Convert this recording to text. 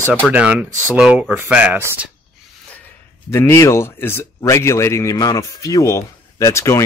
Up or down, slow or fast, the needle is regulating the amount of fuel that's going.